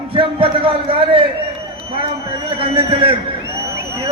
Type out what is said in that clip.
సంక్షేమ పథకాలు కానీ మనం ప్రజలకు అందించలేదు.